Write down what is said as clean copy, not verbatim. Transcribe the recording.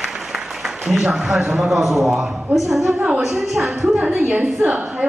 你想看什么？告诉我。我想看看我身上图腾的颜色，还有。